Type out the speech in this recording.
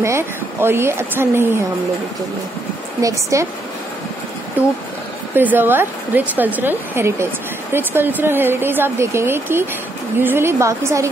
है और ये अच्छा नहीं है हम लोगों के लिए। Next step, to preserve our rich cultural heritage. Rich cultural heritage आप देखेंगे कि यूजुअली बाकी सारी